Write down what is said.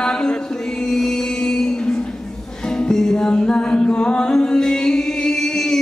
Please, that I'm not gonna need.